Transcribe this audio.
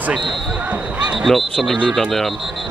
Safety. Nope, somebody moved on them.